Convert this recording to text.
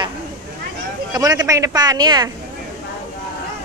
Kamu nanti paling depan ya.